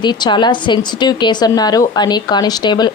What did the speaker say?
ఇది చాలా sensitive case అన్నారు అని కానిస్టేబుల్.